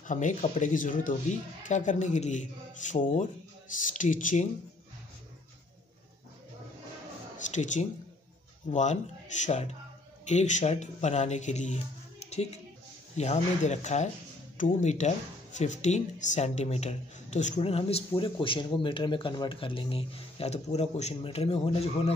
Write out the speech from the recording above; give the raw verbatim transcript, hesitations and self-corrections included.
हमें कपड़े की ज़रूरत होगी क्या करने के लिए, for stitching stitching one shirt, एक शर्ट बनाने के लिए। ठीक, यहाँ हमें दे रखा है to metre fifteen centimetre. तो स्टूडेंट हम इस पूरे क्वेश्चन को मीटर में कन्वर्ट कर लेंगे, या तो पूरा क्वेश्चन मीटर में होना होना।